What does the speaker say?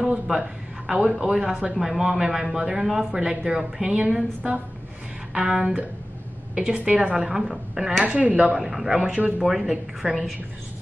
But I would always ask like my mom and my mother-in-law for like their opinion and stuff, and it just stayed as Alejandra. And I actually love Alejandra. And when she was born, like for me, she